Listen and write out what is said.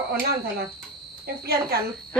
เอานั่นซะนะ ยังเปลี่ยนกัน